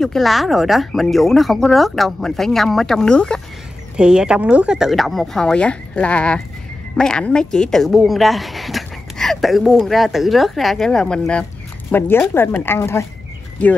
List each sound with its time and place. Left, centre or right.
0.0 s speech: centre